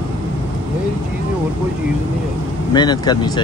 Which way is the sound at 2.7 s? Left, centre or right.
Centre.